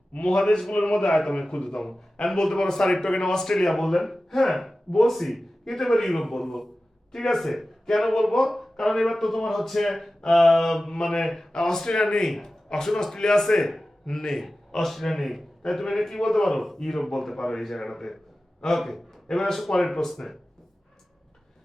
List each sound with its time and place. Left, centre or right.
0.1 s a man's voice: left; by 20.3 s centre